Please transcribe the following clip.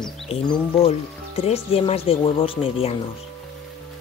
En un bol, 3 yemas de huevos medianos.